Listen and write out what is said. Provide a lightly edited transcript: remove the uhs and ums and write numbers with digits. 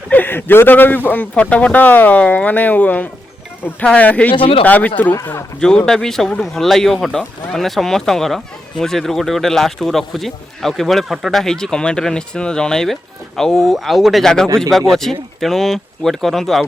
ଯେଉଁତକ ବି photo ମାନେ ଉଠା ହେଇଛି, ତା ଭିତରୁ ଯେଉଁଟା ବି ସବୁଠୁ ଭଲ ଲାଗିବ ଫଟୋ ମାନେ ସମସ୍ତଙ୍କର, ମୁଁ ସେଥିରୁ ଗୋଟେ ଗୋଟେ ଲାଷ୍ଟକୁ ରଖୁଛି। ଆଉ କିଭଳି ଫଟୋଟା ହେଇଛି କମେଣ୍ଟରେ ନିଶ୍ଚିତ ଜଣାଇବେ। ଆଉ ଗୋଟେ ଜାଗାକୁ ଯିବାକୁ ଅଛି, ତେଣୁ ୱେଟ୍ କରନ୍ତୁ ଆଉ।